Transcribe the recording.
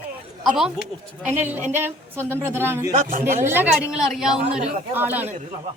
അപ്പം എന്റെ സ്വന്തം ബ്രദറാണ്, എന്റെ എല്ലാ കാര്യങ്ങളും അറിയാവുന്ന ഒരു ആളാണ്.